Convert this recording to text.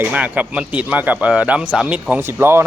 มากครับ มันติดมากับดัม3มิตรของ10ล้อ